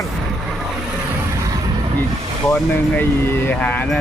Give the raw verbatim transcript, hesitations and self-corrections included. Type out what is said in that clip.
อีกคนหนึ่งไอ้หานะ